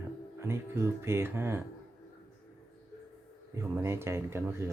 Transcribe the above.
อันนี้คือ Play 5ที่ผมไม่แน่ใจเหมือนกันว่าคือ